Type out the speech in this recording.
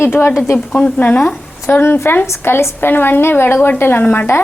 ఇటు అటు తిప్పుకుంటున్నాను. చూడండి ఫ్రెండ్స్, కలిసిపోయినవన్నీ విడగొట్టాలన్నమాట.